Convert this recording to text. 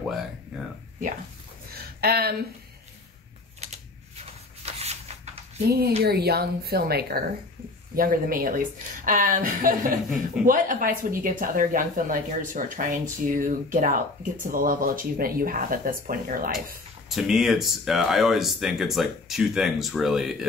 Way. Yeah. Yeah. Being you're a young filmmaker, younger than me at least, what advice would you give to other young filmmakers who are trying to get to the level of achievement you have at this point in your life? To me, it's I always think it's like two things really.